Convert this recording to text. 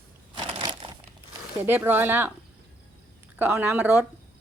เสร็จเรียบร้อยแล้ว ก็เอาน้ำมารด